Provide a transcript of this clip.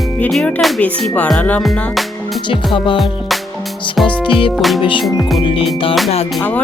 ভিডিওটার বেশি বাড়ালাম না। যে খাবার সস দিয়ে পরিবেশন করলে দারুণ লাগে। আবার।